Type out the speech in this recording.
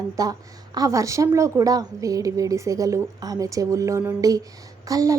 అంతా. ఆ వర్షంలో కూడా వేడి వేడి సెగలు ఆమె చెవుల్లో నుండి కళ్ళ.